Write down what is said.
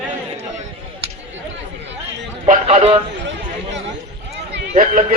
पट काढून एक लंगी.